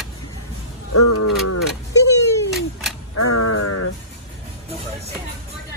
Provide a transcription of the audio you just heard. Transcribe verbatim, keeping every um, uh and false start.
Err. Err. No price.